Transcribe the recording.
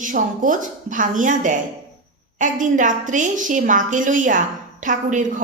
সংকোচ ভাঙিয়া দেয়। একদিন রাত্রে সে মাকে লইয়া ঠাকুরের।